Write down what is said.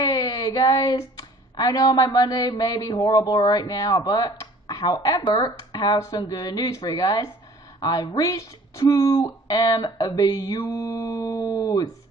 Hey guys, I know my Monday may be horrible right now, but however, I have some good news for you guys. I reached 2M views.